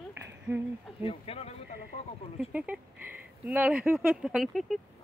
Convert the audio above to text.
¿Y a usted no le gustan los cocos, Colucho? No le gustan.